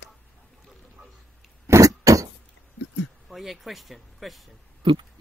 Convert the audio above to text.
Oh yeah, question. Boop.